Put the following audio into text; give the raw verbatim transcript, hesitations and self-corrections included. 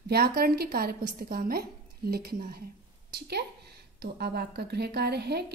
व्याकरण की कार्यपुस्तिका में लिखना है। ठीक है, तो अब आपका गृह कार्य है।